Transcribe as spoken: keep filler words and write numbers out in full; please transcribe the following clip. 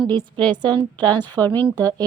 Depression, transforming the.